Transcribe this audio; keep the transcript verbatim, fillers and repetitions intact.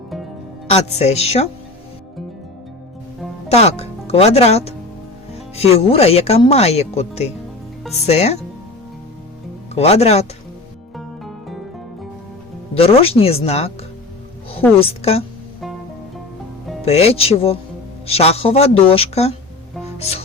А це що? Так, квадрат. Фігура, яка має кути. Це квадрат. Дорожній знак, хустка, печиво, шахова дошка.